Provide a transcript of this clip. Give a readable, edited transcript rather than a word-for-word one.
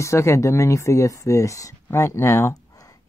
Let's look at the minifigure first. Right now,